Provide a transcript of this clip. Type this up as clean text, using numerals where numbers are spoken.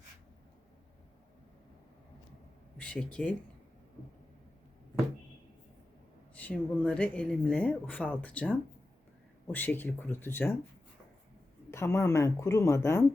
Bu şekil. Şimdi bunları elimle ufaltacağım. O şekil kurutacağım. Tamamen kurumadan.